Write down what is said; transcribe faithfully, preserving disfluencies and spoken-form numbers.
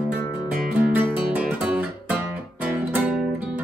(no speech)